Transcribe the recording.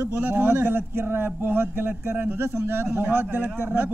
बहुत गलत कर रहा है, बहुत गलत कर रहा है, तुझे समझाया था, बहुत गलत कर रहा है।